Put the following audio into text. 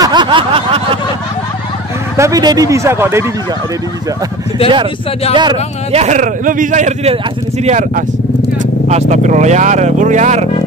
Tapi Dedi bisa kok, Dedi bisa, Dedi bisa. Yar, bisa dia Yar, banget. Yar, lu bisa Yar, sini, sini Yar. Astagfirullah Yar, buru Yar.